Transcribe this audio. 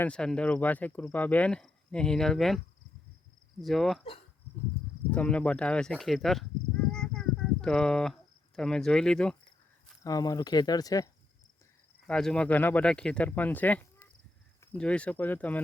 અંદર ઊભા છે કૃપાબેન ને હિનલબેન. જો તમને બતાવે છે ખેતર, તો તમે જોઈ લીધું. આ અમારું ખેતર છે. બાજુમાં ઘણા બધા ખેતર પણ છે, જોઈ શકો છો તમે.